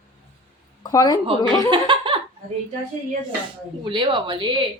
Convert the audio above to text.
খগেনপুর। আর এইটা আছে ইয়ে দেওয়া হয়। উলে বাবালে।